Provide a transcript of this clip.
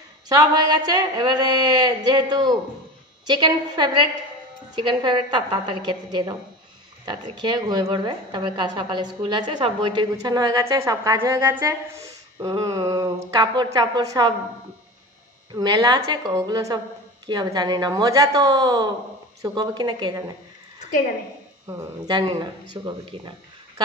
সব হয়ে গেছে। এবারে যেহেতু চিকেন ফেভারেট, তাড়াতাড়ি খেতে দিয়ে দাও, তাড়াতাড়ি খেয়ে ঘুমিয়ে পড়বে। তারপরে কাল সকালে স্কুল আছে, সব বইটই গুছানো হয়ে গেছে, সব কাজ হয়ে গেছে, কাপড় চাপড় সব মেলা আছে, ওগুলো সব কী হবে জানি না, মোজা তো শুকোবে কিনা কে জানে, কে জানে, জানি না শুকোবে কিনা।